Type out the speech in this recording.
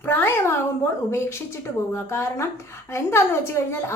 പ്രായമാകുമ്പോൾ ഉപേക്ഷിച്ചിട്ട് പോവുക. കാരണം എന്താണെന്ന് വെച്ച് കഴിഞ്ഞാൽ